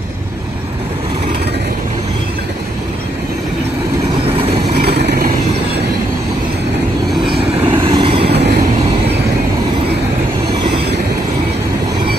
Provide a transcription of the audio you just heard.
(no speech)